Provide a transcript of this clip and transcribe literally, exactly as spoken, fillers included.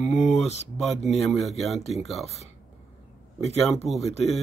Most bad name you can think of. We can prove it to you.